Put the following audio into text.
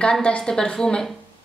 Encanta este perfume.